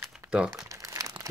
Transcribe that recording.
Так.